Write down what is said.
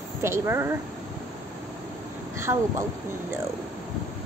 Favor? How about no?